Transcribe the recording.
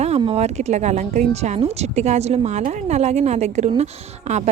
అమ్మవారికి ఇట్లాగా అలంకరించాను. చిట్టి గాజుల మాల అండ్ అలాగే నా దగ్గర ఉన్న.